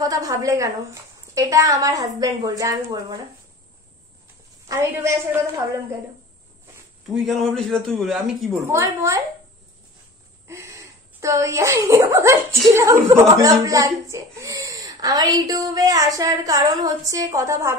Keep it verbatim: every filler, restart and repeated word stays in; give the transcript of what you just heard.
কথা ভাবলে কেন? এটা আমার হাজবেন্ড বলবে, আমি বলবো না। আমি ইউটিউবে আসার কথা ভাবলাম কেন? তুই কেন ভাবলি সেটা তুই বলবি, আমি কি বলবো? বল বল। তো বলছিলাম গরম লাগছে। আমার ইউটিউবে আসার কারণ হচ্ছে কথা ভাব।